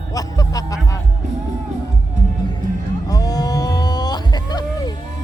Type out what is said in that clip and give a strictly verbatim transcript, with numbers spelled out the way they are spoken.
โอ้ย